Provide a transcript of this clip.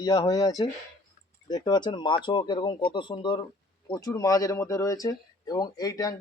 দেওয়া হয়ে আছে। দেখতে পাচ্ছেন মাছও কিরকম কত সুন্দর, প্রচুর মাছ এর মধ্যে রয়েছে। এবং এই ট্যাঙ্ক।